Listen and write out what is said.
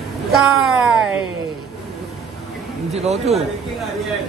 盖，毋是炉主。